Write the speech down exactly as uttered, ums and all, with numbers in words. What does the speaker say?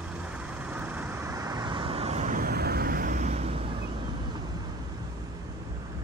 (no speech)